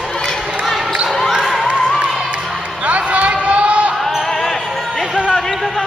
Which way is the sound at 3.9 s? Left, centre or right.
Centre.